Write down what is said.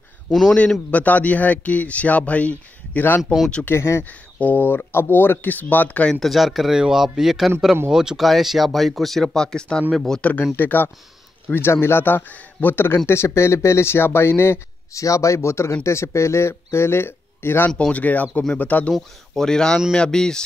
उन्होंने बता दिया है कि शिहाब भाई ईरान पहुंच चुके हैं और अब और किस बात का इंतज़ार कर रहे हो आप। ये कन्फर्म हो चुका है, शिहाब भाई को सिर्फ पाकिस्तान में 72 घंटे का वीज़ा मिला था। 72 घंटे से पहले पहले शिहाब भाई 72 घंटे से पहले पहले ईरान पहुंच गए, आपको मैं बता दूं। और ईरान में अभी।